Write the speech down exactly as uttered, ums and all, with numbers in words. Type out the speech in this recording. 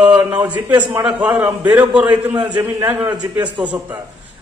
ನಾವು G P S ಮಾಡಕ್ ಹೋದ್ರ ಬೇರೆೊಬ್ಬ ರೈತನ ಜಮೀನ್ಯಾಗ G P S ತೋರ್ಸುತ್ತ.